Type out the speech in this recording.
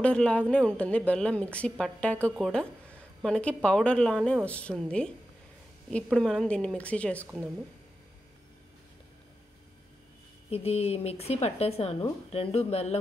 Powder లాగానే ఉంటుంది. బెల్లం మిక్సీ పట్టాక కూడా మనకి పౌడర్ లానే వస్తుంది. ఇప్పుడు మనం దీన్ని మిక్సీ చేసుకుందాము. ఇది మిక్సీ పట్టేసాను. రెండు బెల్లం.